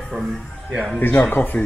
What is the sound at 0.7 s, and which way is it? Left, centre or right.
Speech, centre.